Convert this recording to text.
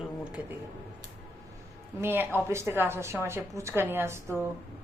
চুরমুর খেতে গেলে। মেয়ে অফিস থেকে আসার সময় সে ফুচকা নিয়ে আসতো।